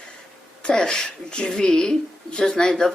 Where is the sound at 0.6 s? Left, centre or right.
Centre.